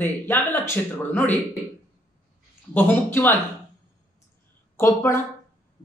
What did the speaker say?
ಯಾವೆಲ್ಲ ಕ್ಷೇತ್ರಗಳು ನೋಡಿ, ಬಹುಮುಖ್ಯವಾಗಿ ಕೊಪ್ಪಳ,